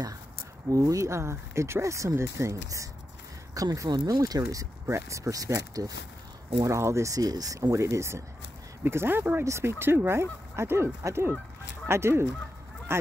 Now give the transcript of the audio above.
Will we address some of the things coming from a military brat's perspective on what all this is and what it isn't? Because I have a right to speak too, right? I do. I do. I do. I